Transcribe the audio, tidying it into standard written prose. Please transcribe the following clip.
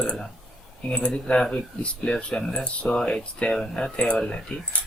கொள்ளலாம். நீங்கள் வந்து கிராஃபிக் டிஸ்பிளே ஆப்ஷனில் ஷோ எட்ஜ் தேவைன்னா, தேவையில்லாட்டி.